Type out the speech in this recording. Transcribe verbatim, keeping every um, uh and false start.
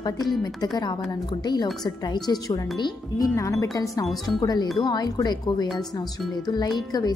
చపాతీలు మెత్తగా రావాలనుకుంటే ఇలా ఒకసారి ట్రై చేసి చూడండి. మీరు నానబెట్టాల్సిన అవసరం కూడా లేదు, ఆయిల్ కూడా ఎక్కువ వేయాల్సిన అవసరం లేదు. లైట్గా.